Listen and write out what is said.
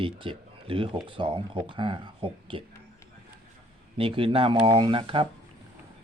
47 หรือ 62 65 67 นี่คือหน้ามองนะครับ